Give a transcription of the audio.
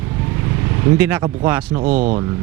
Hindi nakabukas noon.